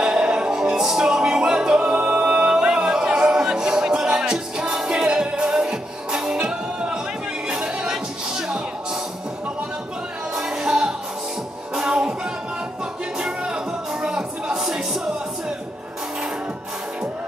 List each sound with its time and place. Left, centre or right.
0.0 s music: centre
10.3 s music: centre
13.2 s music: centre